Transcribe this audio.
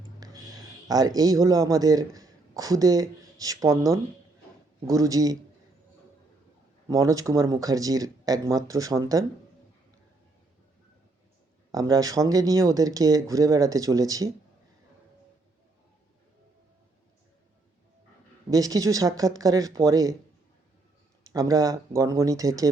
আর এই হলো আমাদের খুদে স্পন্দন, গুরুজি মনোজ কুমার মুখার্জির একমাত্র সন্তান। আমরা সঙ্গে নিয়ে ওদেরকে ঘুরে বেড়াতে চলেছি। বেশ কিছু সাক্ষাৎকারের পরে আমরা গনগনি থেকে।